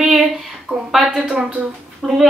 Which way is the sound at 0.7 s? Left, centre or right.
Right.